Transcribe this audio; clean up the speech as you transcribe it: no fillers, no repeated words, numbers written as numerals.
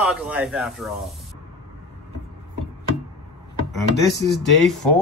Life after all. And this is day 4.